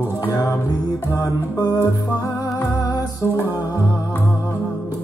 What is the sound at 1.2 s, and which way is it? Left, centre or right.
Music, left.